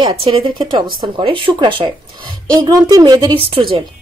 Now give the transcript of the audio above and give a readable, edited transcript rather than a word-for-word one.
আর ছেলেদের ক্ষেত্রে অবস্থান করে শুক্রাশয়। এই গ্রন্থি মেয়েদের ইস্ট্রোজেন।